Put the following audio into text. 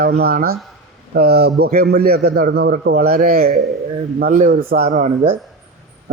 ാണ്. ബൊഗൈൻവില്ലയൊക്കെ നടുന്നവർക്ക് വളരെ നല്ലൊരു സാധനമാണിത്.